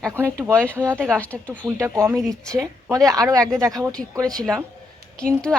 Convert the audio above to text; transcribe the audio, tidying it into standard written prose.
এখন একটু বয়স হয়ে যাতে গাছটা একটু ফুলটা কমই দিচ্ছে। আমাদের আরও আগে দেখাবো ঠিক করেছিলাম, কিন্তু।